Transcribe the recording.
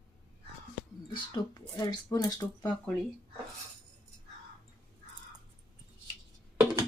ಇಷ್ಟು ಉಪ್ಪು, 2 ಸ್ಪೂನಷ್ಟು ಉಪ್ಪು ಹಾಕ್ಕೊಳ್ಳಿ.